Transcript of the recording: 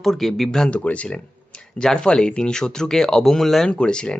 অপরকে বিভ্রান্ত করেছিলেন, যার ফলে তিনি শত্রুকে অবমূল্যায়ন করেছিলেন।